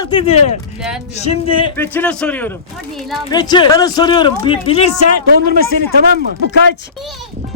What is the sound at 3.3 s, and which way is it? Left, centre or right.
Speech, centre.